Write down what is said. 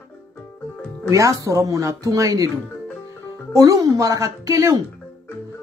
U y'a sɔrɔ mun na? Tunga in de don. Olu maraka kelenw.